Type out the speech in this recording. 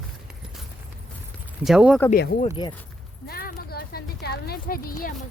જવું હોય કે બેહવું હોય ઘેર? ના, આમાં ઘર શાંતિ ચાલુ નહીં થઈ, જઈએ અમે.